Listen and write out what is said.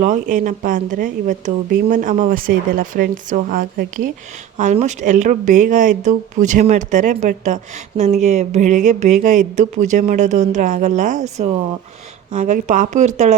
Vlog ಏನಪ್ಪ ಅಂದರೆ, ಇವತ್ತು ಭೀಮನ್ ಅಮಾವಾಸ್ಯೆ ಇದೆಯಲ್ಲ ಫ್ರೆಂಡ್ಸು, ಹಾಗಾಗಿ ಆಲ್ಮೋಸ್ಟ್ ಎಲ್ಲರೂ ಬೇಗ ಎದ್ದು ಪೂಜೆ ಮಾಡ್ತಾರೆ. ಬಟ್ ನನಗೆ ಬೆಳಿಗ್ಗೆ ಬೇಗ ಎದ್ದು ಪೂಜೆ ಮಾಡೋದು ಅಂದರೆ ಆಗಲ್ಲ. ಸೊ ಹಾಗಾಗಿ ಪಾಪು ಇರ್ತಾಳೆ.